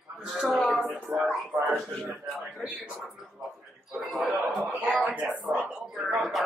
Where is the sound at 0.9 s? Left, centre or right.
Right.